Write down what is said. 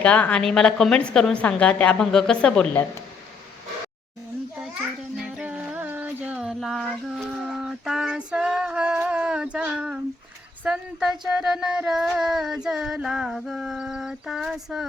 का आणि मला कमेंट्स करून सांगा ते अभंग कसं बोलल्यात. संत चरण रज लागता सहज, संत चरण रज लागता.